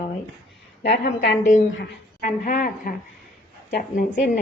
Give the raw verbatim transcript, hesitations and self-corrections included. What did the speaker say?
แล้วทำการดึงค่ะ การพาดค่ะ จับหนึ่งเส้น